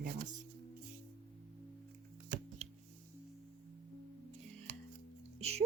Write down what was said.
Для вас. Що